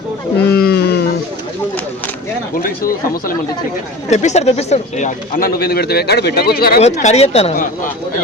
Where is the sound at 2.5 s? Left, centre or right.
Left.